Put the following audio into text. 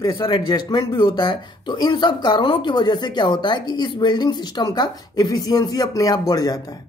Pressure adjustment भी होता है। तो इन सब कारणों की वजह से क्या होता है कि इस वेल्डिंग सिस्टम का एफिशिएंसी अपने आप बढ़ जाता है।